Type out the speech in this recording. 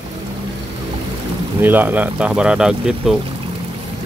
Nila na tah baradag kitu.